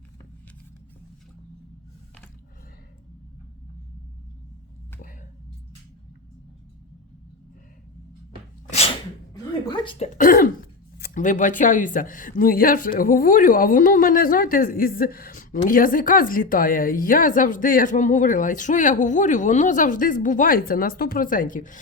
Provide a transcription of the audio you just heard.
Ну і бачите, вибачаюся. Ну я ж говорю, а воно в мене, знаєте, із язика злітає. Я завжди, я ж вам говорила, що я говорю, воно завжди збувається на 100%.